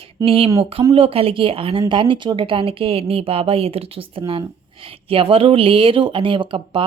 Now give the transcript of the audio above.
నీ ముఖంలో కలిగే ఆనందాన్ని చూడటానికే నీ బాబా ఎదురు చూస్తున్నాను. ఎవరూ లేరు అనే ఒక